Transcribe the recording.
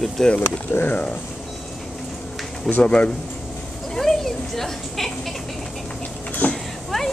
Look at that, look at that. What's up, baby? What are you doing? Why?